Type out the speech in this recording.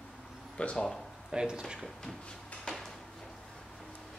But it's hard. A je to těžké.